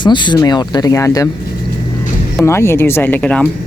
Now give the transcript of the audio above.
Süzme yoğurtları geldi. Bunlar 750 gram.